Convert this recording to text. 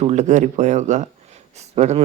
ഉള്ളിൽ കയറി പോയോക്കുക. ഇവിടെ.